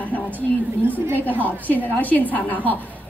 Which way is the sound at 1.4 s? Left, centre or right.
Left.